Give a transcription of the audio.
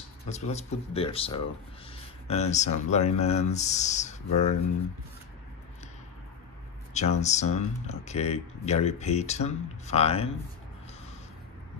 Let's put it there. So, and some Larry Nance, Vern Johnson, okay, Gary Payton, fine.